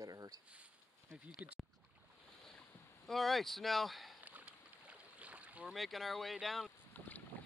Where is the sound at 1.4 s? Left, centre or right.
Centre.